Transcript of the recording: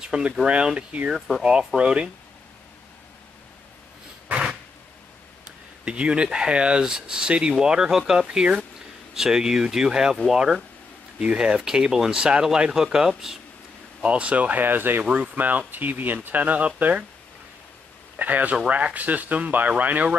From the ground here for off-roading. The unit has city water hookup here, so you do have water. You have cable and satellite hookups. Also has a roof mount TV antenna up there. It has a rack system by Rhino.